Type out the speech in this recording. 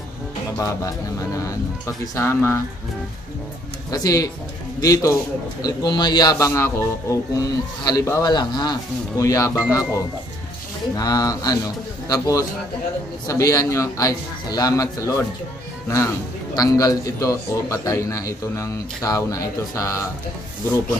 Mababa naman na ano, pakisama. Kasi dito, kung mayabang ako o kung halimbawa lang ha, kung yabang ako na ano, tapos sabihan nyo, ay salamat sa Lord na tanggal ito o patay na ito ng tao na ito sa grupo.